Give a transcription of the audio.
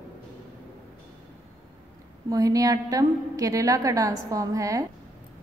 मोहिनीअट्टम केरला का dance form है।